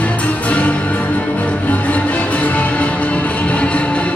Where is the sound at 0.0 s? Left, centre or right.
Left.